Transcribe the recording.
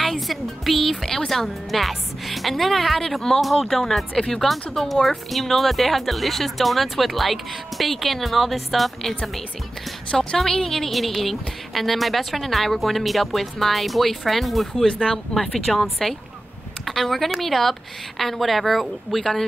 Eggs and beef. It was a mess. And then I added Mojo donuts. If you've gone to the Wharf, you know that they have delicious donuts with like bacon and all this stuff. It's amazing. So I'm eating, eating, eating, eating. And then my best friend and I were going to meet up with my boyfriend, who is now my fiance. And we're gonna meet up and whatever. We got